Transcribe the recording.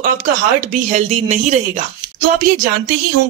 आपका हार्ट भी हेल्दी नहीं रहेगा। तो आप ये जानते ही होंगे।